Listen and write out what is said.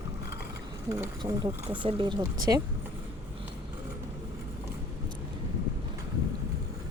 লোকজন ঢুকতেছে, বের হচ্ছে।